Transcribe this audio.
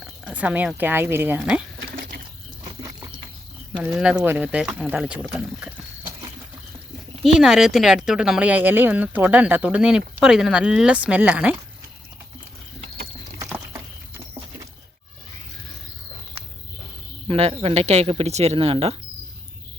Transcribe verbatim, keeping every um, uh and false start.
സമയമൊക്കെ ആയി വരികയാണ്. നല്ലതുപോലെ തളിച്ചു കൊടുക്കാം നമുക്ക്. ഈ നാരകത്തിന്റെ അടുത്തോട്ട് നമ്മൾ ഈ ഇലയൊന്നും തൊടണ്ട, തൊടുന്നതിന് ഇപ്പുറം ഇതിന് നല്ല സ്മെല്ലാണ്. നമ്മുടെ വെണ്ടയ്ക്കായൊക്കെ പിടിച്ച് വരുന്നത് കണ്ടോ.